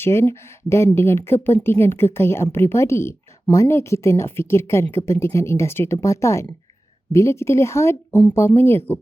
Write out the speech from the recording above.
Dan dengan kepentingan kekayaan peribadi, mana kita nak fikirkan kepentingan industri tempatan? Bila kita lihat umpamanya.